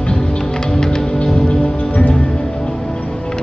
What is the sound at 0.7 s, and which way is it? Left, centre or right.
Music, left.